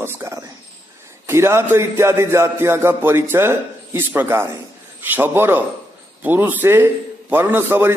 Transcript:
नमस्कार है। किरात इत्यादि जातियों का परिचय इस प्रकार है। शबर पुरुष से पर्ण सबरी।